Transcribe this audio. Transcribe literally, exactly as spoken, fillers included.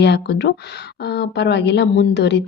ಹಾಕಿದ್ರು ಪರವಾಗಿಲ್ಲ, ಮುಂದುವರಿತಾ.